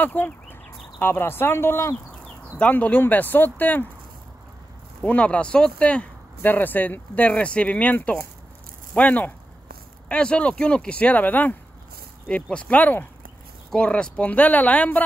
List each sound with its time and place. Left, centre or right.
0.0 s speech: left
2.6 s speech: centre
5.0 s speech: centre